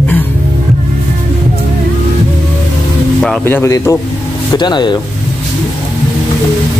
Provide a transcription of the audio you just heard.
Kurang lebihnya seperti itu. Beda ya.